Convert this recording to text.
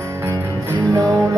You know.